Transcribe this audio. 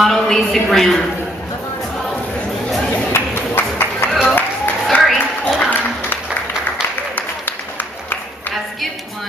Model Lisa Graham. Oh, sorry, hold on. I skipped one.